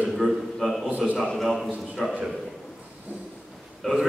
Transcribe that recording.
Group, but also start developing some structure. It was